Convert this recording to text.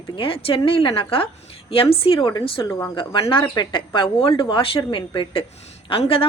சென்னையிலனாக்கா MC ரோடுன்னு சொல்லுவாங்க, வண்ணாரப்பேட்டை, இப்போ old washerman bat, அங்கே தான்.